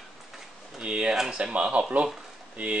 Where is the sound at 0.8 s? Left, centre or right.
Centre.